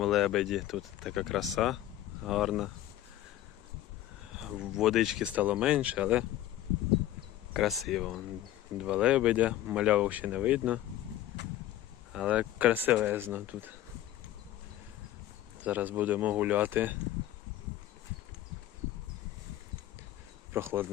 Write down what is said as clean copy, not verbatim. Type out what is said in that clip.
Лебеді. Тут така краса гарна. Водички стало менше, але красиво. Два лебедя, малявок ще не видно. Але красивезно тут. Зараз будемо гуляти. Прохладно.